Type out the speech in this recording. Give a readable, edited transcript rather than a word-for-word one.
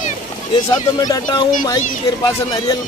ऐसा तो मैं डटा हूँ, माई की कृपा से नारियल।